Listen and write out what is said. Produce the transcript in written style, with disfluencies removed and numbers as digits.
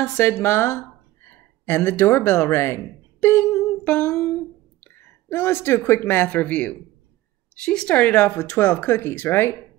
Said Ma. And the doorbell rang. Bing, bong. Now let's do a quick math review. She started off with 12 cookies, right?